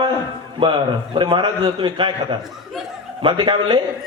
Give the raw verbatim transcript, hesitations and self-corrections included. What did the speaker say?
बरं बरं महाराज, तुम्ही काय खाता? मला ते काय म्हणले?